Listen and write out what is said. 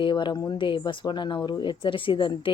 ದೇವರ ಮುಂದೆ ಬಸವಣ್ಣನವರು ಎಚ್ಚರಿಸಿದಂತೆ.